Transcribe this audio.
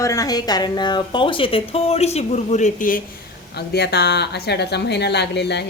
आहे कारण पाऊस येते, थोडीशी बुरबुर येते. अगदी आता आषाढाचा महिना लागलेला आहे.